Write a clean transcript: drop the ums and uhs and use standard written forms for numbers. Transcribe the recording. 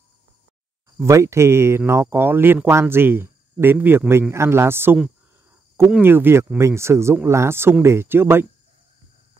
Vậy thì nó có liên quan gì đến việc mình ăn lá sung cũng như việc mình sử dụng lá sung để chữa bệnh?